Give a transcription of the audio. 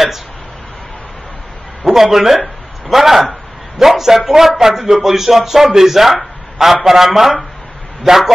Vous comprenez? Voilà. Donc ces trois partis d'opposition sont déjà apparemment d'accord.